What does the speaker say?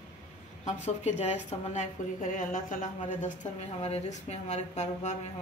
हम सब के जायज़ तमन्नाएँ पूरी करे। अल्लाह ताला हमारे दस्तर में, हमारे रिज़्क़ में, हमारे कारोबार में।